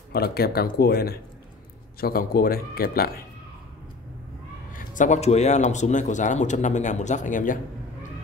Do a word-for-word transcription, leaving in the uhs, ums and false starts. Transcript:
Hoặc là kẹp càng cua vào đây này, cho càng cua vào đây kẹp lại. Rắc bắp chuối lòng súng này có giá là một trăm năm mươi ngàn một rắc anh em nhé.